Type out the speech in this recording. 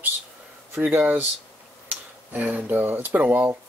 For you guys, and it's been a while.